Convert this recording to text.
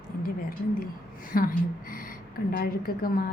എന്റെ വിരലെന്തേ കണ്ട അഴുക്കൊക്കെ മാറി.